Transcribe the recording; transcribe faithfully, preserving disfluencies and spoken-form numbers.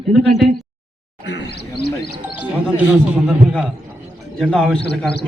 ఎందుకంటే స్వాతంత్ర దినోత్సవం సందర్భంగా జెండా ఆవిష్కరణ కార్యక్రమం.